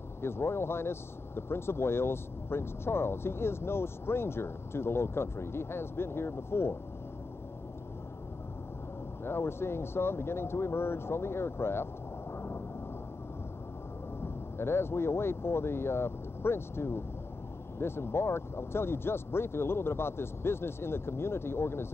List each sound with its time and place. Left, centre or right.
0.2 s speech: left
9.2 s speech: left
14.2 s speech: left